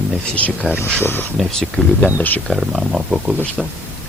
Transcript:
Nefsi çıkarmış olur. Nefsi küllüden de çıkarmaya muvaffak olursa.